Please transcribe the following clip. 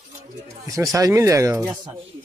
इसमें साइज मिल जाएगा? Yes sir.